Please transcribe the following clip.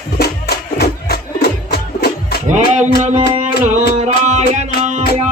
ఓం నమో నారాయణాయ.